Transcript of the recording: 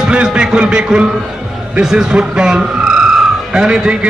Please be cool, be cool. This is football. Anything.